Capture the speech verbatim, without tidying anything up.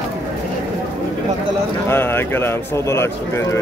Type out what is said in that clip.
Ha, akalarimiz savdolashib turgan joy.